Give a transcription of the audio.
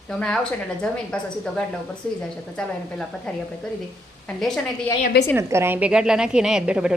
તો હમણાં આવશે ને એટલે જમીન પાછો સીધો ગાડલા ઉપર સૂઈ જશે. તો ચાલો, એને પહેલાં પથારી આપણે કરી દઈએ. અને લેશન એ અહીંયા બેસીને જ કરે. અહીં બે ગાડલા નાખીને અહીંયા જ બેઠો બેઠો.